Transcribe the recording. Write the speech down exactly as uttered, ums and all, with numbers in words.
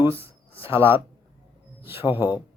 Juice, সালাদ সহ।